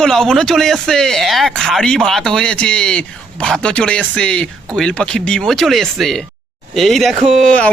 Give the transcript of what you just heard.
লবণও চলে এসছে, এক হাঁড়ি ভাত হয়েছে, ভাতও চলে এসছে, কোয়েল পাখির ডিমও চলে এসছে। এই দেখো।